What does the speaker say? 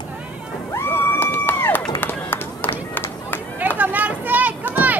There you go, Madison. Come on.